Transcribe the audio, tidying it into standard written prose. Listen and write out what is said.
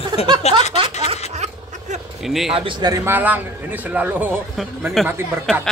Ini habis dari Malang, ini selalu menikmati berkat.